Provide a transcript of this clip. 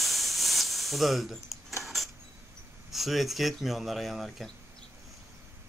Bu da öldü. Su etki etmiyor onlara yanarken.